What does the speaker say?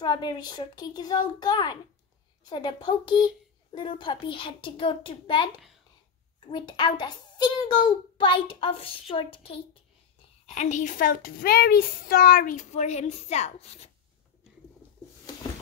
Strawberry shortcake is all gone. So the poky little puppy had to go to bed without a single bite of shortcake, and he felt very sorry for himself.